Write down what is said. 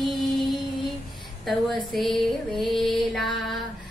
तव सेवेला.